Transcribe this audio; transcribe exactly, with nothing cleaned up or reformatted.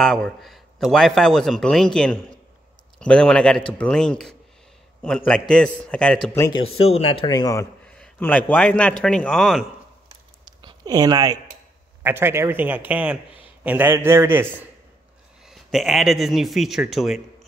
Power. The Wi-Fi wasn't blinking, but then when I got it to blink, when like this, I got it to blink, it was still not turning on. I'm like, why is it not turning on? And I, I tried everything I can, and there, there it is. They added this new feature to it.